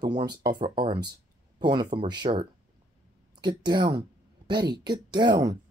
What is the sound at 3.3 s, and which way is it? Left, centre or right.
Speech, centre.